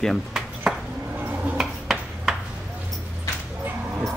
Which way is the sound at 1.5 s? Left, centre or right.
Centre.